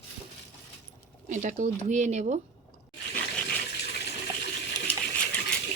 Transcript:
এটাকেও ধুয়ে নেব।